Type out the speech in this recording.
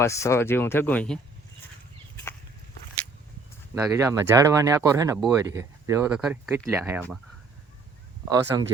5-6 જેવું થઈ ગયું છે. બાકી જો આમાં ઝાડવાની આકોર હે ને બોર છે, જેવો તો ખરી કેટલા હે આમાં અસંખ્ય.